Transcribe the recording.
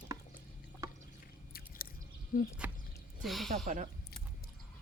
เสียงโทรศัพท์ก่อนเนาะ